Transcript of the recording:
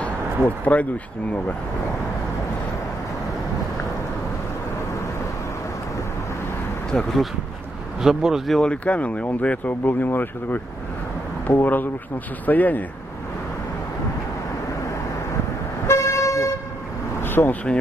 Вот, пройдусь немного. Так, тут забор сделали каменный, он до этого был немножечко такой в полуразрушенном состоянии. Солнце не